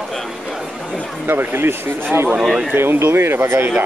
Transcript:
No, perché lì si dicono che è un dovere pagare le tasse.